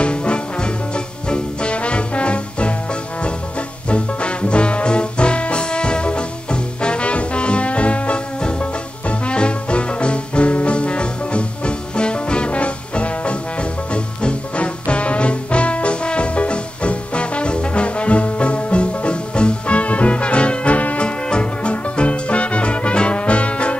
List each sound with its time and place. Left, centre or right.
0.0 s music: left
21.0 s music: left